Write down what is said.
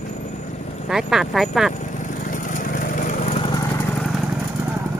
สายปัดสายปัด